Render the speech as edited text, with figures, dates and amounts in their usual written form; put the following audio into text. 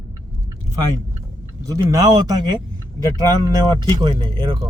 Fine, যদি নাও থাকে যে টার্ন নেওয়া ঠিক হয় নাই এরকম।